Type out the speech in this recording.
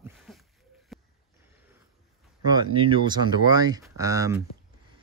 Right, new door's underway.